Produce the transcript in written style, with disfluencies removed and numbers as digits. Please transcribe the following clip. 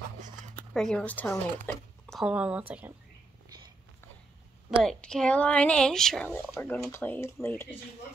Reagan was telling me, like, hold on one second. But Caroline and Charlotte are going to play later.